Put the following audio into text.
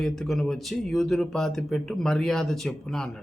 ఎత్తుకొని వచ్చి యూదులు పాతిపెట్టు మర్యాద చెప్పున అన్నాడు.